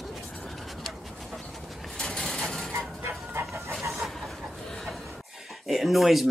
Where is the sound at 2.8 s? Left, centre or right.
Right.